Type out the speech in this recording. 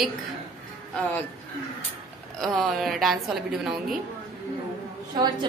एक डांस वाला वीडियो बनाऊंगी।